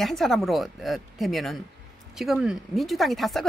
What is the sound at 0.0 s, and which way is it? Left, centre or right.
Speech, centre.